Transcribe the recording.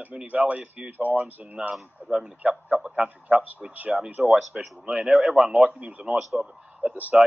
Moonee Valley a few times, and I drove him in a couple of country cups, which he was always special to me. And everyone liked him. He was a nice dog at the